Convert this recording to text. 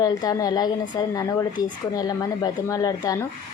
వెళ్తాను, ఎలాగైనా సరే నన్ను కూడా తీసుకుని వెళ్ళమని బతిమాలాడతాను.